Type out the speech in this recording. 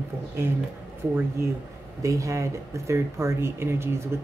And for you. They had the third party energies with